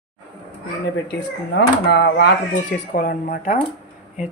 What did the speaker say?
నూనె పెట్టేసుకుందాం. నా వాటర్ పోసేసుకోవాలన్నమాట.